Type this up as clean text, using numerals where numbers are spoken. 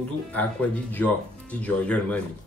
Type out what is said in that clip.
Do Acqua di Giò, de Giorgio Armani.